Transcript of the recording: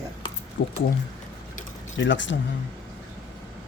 Kuko. Relax lang ha.